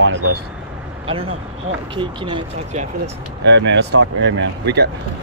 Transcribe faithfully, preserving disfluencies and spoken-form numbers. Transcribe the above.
Wanted list. I don't know. Hold on, can, can I talk to you after this? Hey man, let's talk. Hey man, we got.